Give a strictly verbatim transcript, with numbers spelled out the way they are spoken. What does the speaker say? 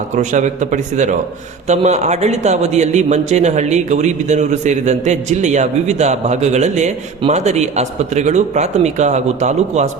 ಆಕ್ರೋಶ ವ್ಯಕ್ತಪಡಿಸಿದರು. ತಮ್ಮ ಆಡಳಿತಾವಧಿಯಲ್ಲಿ ಮಂಚೇನಹಳ್ಳಿ, ಗೌರಿಬಿದನೂರು ಸೇರಿದಂತೆ ಜಿಲ್ಲೆಯ ವಿವಿಧ ಭಾಗಗಳಲ್ಲಿ ಮಾದರಿ ಆಸ್ಪತ್ರೆಗಳು, ಪ್ರಾಥಮಿಕ ಹಾಗೂ ತಾಲೂಕು.